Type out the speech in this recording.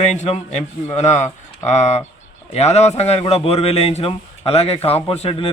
వేయించినాం. మన యాదవ సంఘానికి కూడా బోర్వెల్ వేయించినాం. అలాగే కాంపౌండ్ షెడ్.